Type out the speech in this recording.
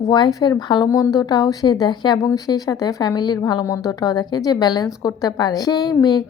ওয়াইফের ভালো মন্দটাও সে দেখে এবং সেই সাথে ফ্যামিলির ভালো মন্দটাও দেখে, যে ব্যালেন্স করতে পারে সেই মেয়ে।